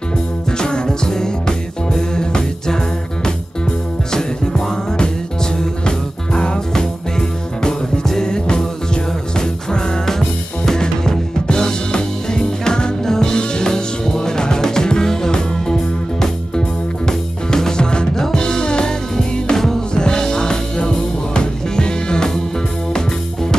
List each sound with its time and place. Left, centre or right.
0.5 s music: centre
4.1 s music: centre